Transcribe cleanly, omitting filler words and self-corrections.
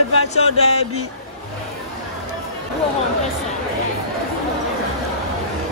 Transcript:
Mepa kyɛw, daabi. Obi wɔ hɔ a ɔmpɛ saa.